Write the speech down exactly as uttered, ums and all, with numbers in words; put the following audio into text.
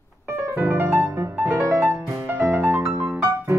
(no speech)